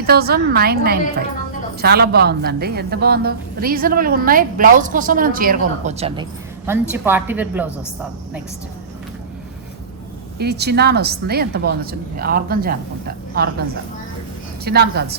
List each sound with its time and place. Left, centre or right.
0.0 s a woman's voice: right
6.9 s a woman's voice: centre
10.3 s a woman's voice: right
14.6 s a woman's voice: right